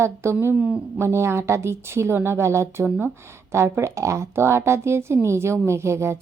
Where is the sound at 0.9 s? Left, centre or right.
Right.